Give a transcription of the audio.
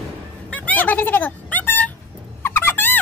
एक बार फिर से फेंको।